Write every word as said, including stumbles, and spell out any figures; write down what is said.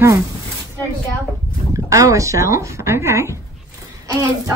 Home. Start a shelf. Oh, a shelf? Okay. And